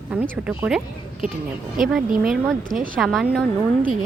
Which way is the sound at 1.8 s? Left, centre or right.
Centre.